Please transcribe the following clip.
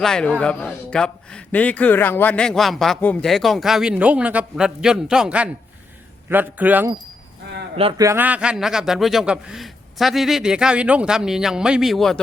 ไล่รู้ครับครับ นี่คือรางวัลแห่งความภาคภูมิใจของข้าวินนงนะครับรถยนต์ช่องคัน รถเครื่อง 5 คันนะครับท่านผู้ชมครับ สถิติที่ข้าวินนงทำนี่ยังไม่มีวัวตัว